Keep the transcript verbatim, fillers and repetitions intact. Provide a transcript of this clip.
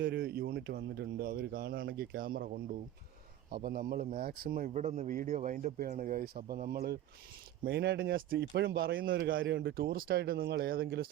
ഒരു യൂണിറ്റ് വന്നിട്ടുണ്ട്. അവർ കാണുകയാണെങ്കിൽ ക്യാമറ കൊണ്ടുപോകും. അപ്പം നമ്മൾ മാക്സിമം ഇവിടെ നിന്ന് video wind up ചെയ്യാണ് ഗൈസ്. അപ്പം നമ്മൾ മെയിനായിട്ട് ഞാൻ സ്ഥി- ഇപ്പോഴും പറയുന്ന ഒരു കാര്യമുണ്ട്, ടൂറിസ്റ്റായിട്ട് നിങ്ങൾ ഏതെങ്കിലും.